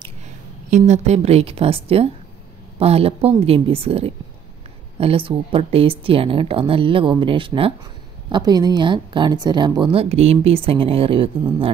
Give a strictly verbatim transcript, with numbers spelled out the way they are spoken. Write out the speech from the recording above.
ഇന്നത്തെ breakfast പാലപ്പവും green peas കറി. നല്ല super ടേസ്റ്റിയാണ് കേട്ടോ, നല്ല കോമ്പിനേഷനാണ്. അപ്പോൾ ഇന്ന് ഞാൻ കാണിച്ചു തരാൻ പോകുന്നത് ഗ്രീൻ പീസ് എങ്ങനെ കറി വെക്കുന്നതെന്നാണ്.